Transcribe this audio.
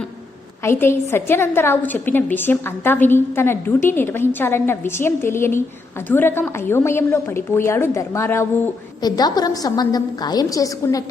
అయితే సత్యానందరావు చెప్పిన విషయం అంతా విని తన డ్యూటీ నిర్వహించాలన్న విషయం తెలియని అధూరకం అయోమయంలో పడిపోయాడు ధర్మారావు. పెద్దాపురం సంబంధం ఖాయం చేసుకున్న.